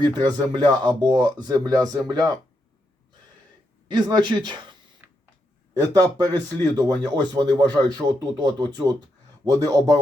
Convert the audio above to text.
Повітря-земля або земля-земля. І, значить, етап переслідування. Ось вони вважають, що отут, от, оцю от вони оборону.